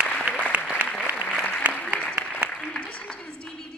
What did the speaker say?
In addition to his DVD.